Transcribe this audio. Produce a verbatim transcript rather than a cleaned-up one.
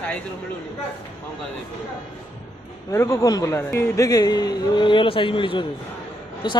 ସାଇଜ୍ର ମିଳୁନି, କ'ଣ କରାଯାଇପାରିବ? मेरे को कौन बोला है? देखे, ये वाला साइज मिली जो तो।